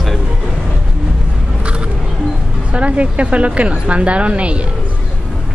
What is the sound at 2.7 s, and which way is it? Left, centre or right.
A woman's voice, right.